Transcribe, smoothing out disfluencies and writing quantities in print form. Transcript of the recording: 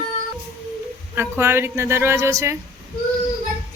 આખો આવી રીતના દરવાજો છે.